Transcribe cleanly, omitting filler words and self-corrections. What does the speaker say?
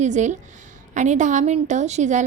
शिजेल आणि 10 मिनटं शिजायला.